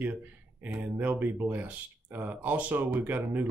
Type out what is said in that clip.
you, and they'll be blessed. Also, we've got a new